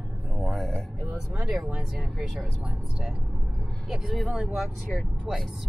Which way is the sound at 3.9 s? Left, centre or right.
Centre.